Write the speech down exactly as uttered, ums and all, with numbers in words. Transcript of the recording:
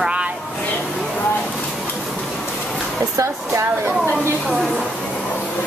Right. It's so Australian.